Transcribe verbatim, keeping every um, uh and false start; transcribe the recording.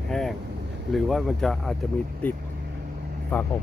แห้ง หรือว่ามันจะอาจจะมีติด ฝากออก